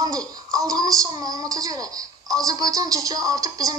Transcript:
Aldığımız son məlumata görə Azərbaycan türkləri artıq bizim.